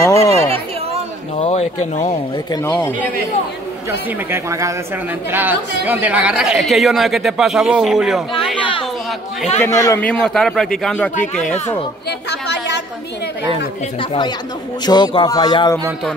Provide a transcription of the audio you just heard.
No, es que no, es que no. Yo sí me quedé con la ganas de hacer una entrada. ¿Dónde la agarré? Es que yo no sé qué te pasa a vos, Julio. Es que no es lo mismo estar practicando aquí que eso. Le está fallando, mire, le está fallando Julio. Choco ha fallado un montón.